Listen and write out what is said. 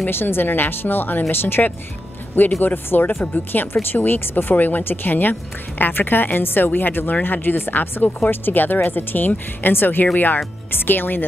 Missions International on a mission trip. We had to go to Florida for boot camp for 2 weeks before we went to Kenya, Africa, and so we had to learn how to do this obstacle course together as a team, and so here we are scaling this.